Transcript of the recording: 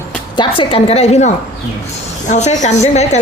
จับใส่กันก็ได้พี่น้อง เอาใส่กันจังไดก็